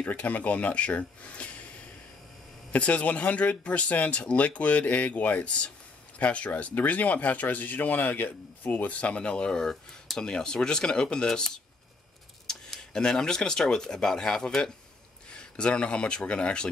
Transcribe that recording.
Or chemical, I'm not sure. It says 100% liquid egg whites, pasteurized. The reason you want pasteurized is you don't want to get fooled with salmonella or something else. So we're just going to open this, and then I'm just going to start with about half of it, because I don't know how much we're going to actually